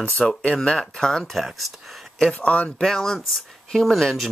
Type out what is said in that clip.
And so in that context, if on balance human